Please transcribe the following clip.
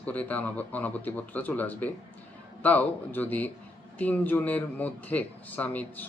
করে তার অনাপত্তিপত্রটা চলে আসবে। তাও যদি তিনজনের মধ্যে স্বামী।